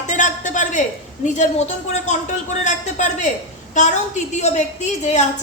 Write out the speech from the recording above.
হাতে রাখতে পারবে, নিজের মতন করে কন্ট্রোল করে রাখতে পারবে। কারণ তৃতীয় ব্যক্তি যে আছে।